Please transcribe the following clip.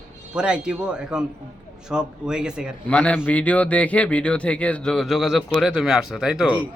পরে আইতিব, এখন সব হয়ে গেছে আর কি। মানে ভিডিও দেখে, ভিডিও থেকে যোগাযোগ করে তুমি আসছো, তাই তো? জি।